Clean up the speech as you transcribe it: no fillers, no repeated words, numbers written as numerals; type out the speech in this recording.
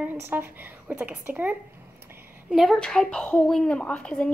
and stuff, where it's like a sticker, never try pulling them off because then